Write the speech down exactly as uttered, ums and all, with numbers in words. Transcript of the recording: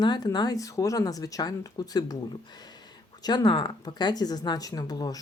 Знаєте, навіть схожа на звичайну таку цибулю. Хоча на пакеті зазначено було,